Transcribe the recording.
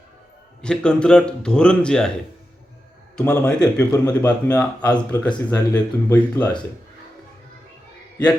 हे कंत्राट धोरण जे आहे, तुम्हाला माहिती आहे, पेपरमध्ये बातम्या आज प्रकाशित झालेल्या आहेत, तुम्ही बघितलं असेल. या.